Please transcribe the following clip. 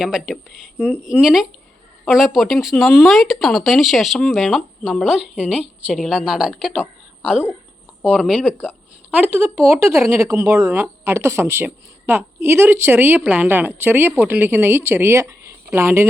പറ്റും. ഇങ്ങനെ ഉള്ള പോട്ടി മിക്സ് നന്നായിട്ട് തണുത്തതിന് ശേഷം വേണം നമ്മൾ ഇതിനെ ചെടികളെ നടാൻ കേട്ടോ. അത് ഓർമ്മയിൽ വെക്കുക. അടുത്തത് പോട്ട് തിരഞ്ഞെടുക്കുമ്പോഴുള്ള അടുത്ത സംശയം. ഇതൊരു ചെറിയ പ്ലാന്റാണ്. ചെറിയ പോട്ടിലിരിക്കുന്ന ഈ ചെറിയ പ്ലാന്റിന്.